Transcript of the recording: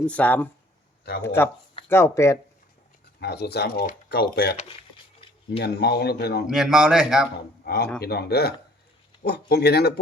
3 ครับผม กับ 98 503 ออก 98 เมียนเมาแล้วพี่น้อง เมียนเมาเลยครับ ครับเอาพี่น้องเด้อโอ้ผมเห็นยังนะ